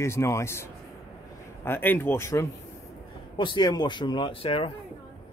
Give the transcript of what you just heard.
Is nice. End washroom. What's the end washroom like, Sarah?